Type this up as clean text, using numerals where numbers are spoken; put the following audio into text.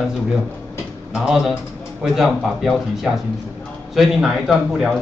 4、5、6，然后呢会这样把标题下清楚。所以你哪一段不了